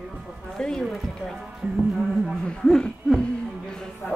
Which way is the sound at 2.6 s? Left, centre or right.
Centre.